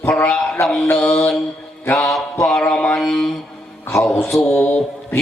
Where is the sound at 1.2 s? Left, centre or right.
Centre.